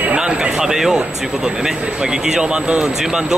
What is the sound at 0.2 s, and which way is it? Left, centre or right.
Speech, centre.